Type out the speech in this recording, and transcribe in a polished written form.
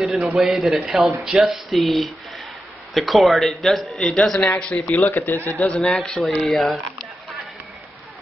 It in a way that it held just the cord. It doesn't actually, if you look at this, it doesn't actually.